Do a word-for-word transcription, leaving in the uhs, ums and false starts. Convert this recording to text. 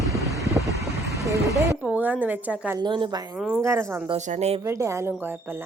എവിടെയും പോകാന്ന് വെച്ചാൽ കല്ലൂന് ഭയങ്കര സന്തോഷമാണ്. എവിടെയായാലും കുഴപ്പമില്ല.